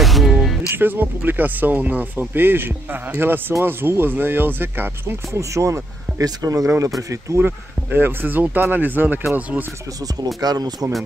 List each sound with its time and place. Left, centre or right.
0.0 s music: centre
0.7 s speech: right
5.4 s speech: right
7.4 s speech: right
10.2 s speech: right